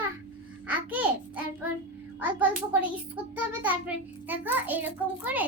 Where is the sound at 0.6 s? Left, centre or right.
Centre.